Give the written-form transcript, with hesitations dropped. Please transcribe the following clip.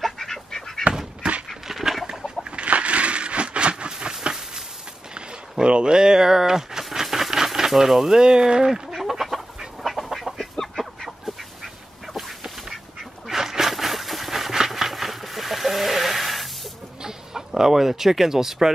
A little there, a little there. That way the chickens will spread